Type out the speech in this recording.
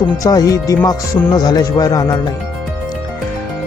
तुमचाही दिमाग सुन्न झाल्याशिवाय राहणार नाही.